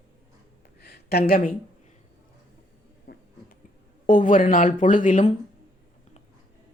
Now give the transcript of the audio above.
தங்கமே, ஒவ்வொரு நாள் பொழுதிலும்.